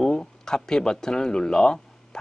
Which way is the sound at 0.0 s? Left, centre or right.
Centre.